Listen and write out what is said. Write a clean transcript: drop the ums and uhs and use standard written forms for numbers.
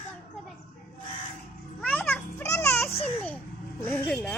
అప్పుడే లేచింది. లేచిందా?